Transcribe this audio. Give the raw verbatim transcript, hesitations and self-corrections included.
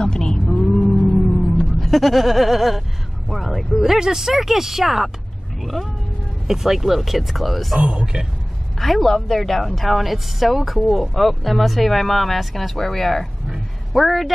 Company. Ooh. We're all like, ooh, there's a circus shop. What? It's like little kids' clothes. Oh, okay. I love their downtown. It's so cool. Oh, that must be my mom asking us where we are. Right. We're